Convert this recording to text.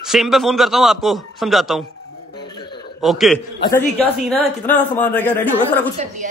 SIM पे phone करता हूँ, आपको समझाता हूँ। ओके। अच्छा जी, क्या सीन है, कितना सामान रह गया, रेडी हो गया सारा कुछ?